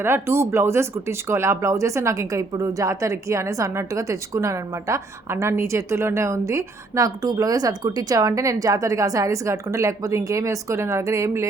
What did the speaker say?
2 blouses కుట్టించుకోవాలి. ఆ blouses నాకు ఇంకా ఇప్పుడు జాతరకి అనేసి అన్నట్టుగా తెచ్చుకున్నాను అనమాట. అన్న నీ చేతుల్లోనే ఉంది, నాకు 2 బ్లౌజెస్ అది కుట్టించావంటే నేను జాతరకి ఆ శారీస్ కట్టుకుంటా, లేకపోతే ఇంకేం వేసుకోలేను, నా దగ్గర ఏం లేవు.